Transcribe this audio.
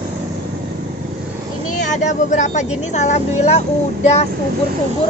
Ini ada beberapa jenis, alhamdulillah udah subur-subur.